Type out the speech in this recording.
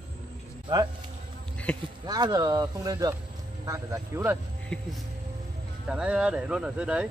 Đấy. Ngã giờ không lên được, ta phải giải cứu đây. Chả lẽ để luôn ở dưới đấy.